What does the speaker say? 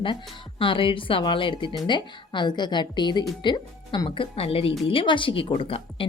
6-7 സവാള എടുത്തിട്ടുണ്ട്. അതൊക്കെ കട്ട് ചെയ്ത് ഇട്ട് നമുക്ക് നല്ല രീതിയിൽ വശക്കി കൊടുക്കാം.